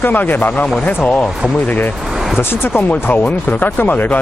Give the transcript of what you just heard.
깔끔하게 마감을 해서 건물이 되게 신축 건물다운 그런 깔끔한 외관.